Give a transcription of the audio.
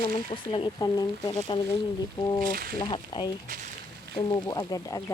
Naman po silang itanim pero talagang hindi po lahat ay tumubo agad-agad.